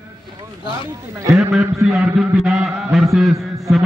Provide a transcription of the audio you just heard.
MMC Arjun Bila versus.